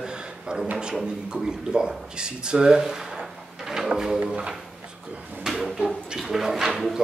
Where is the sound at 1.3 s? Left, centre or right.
Centre.